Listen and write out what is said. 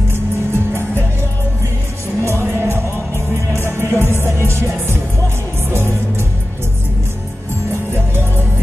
Когда я увижу море, он непременно придет и станет частью моей истории. Когда я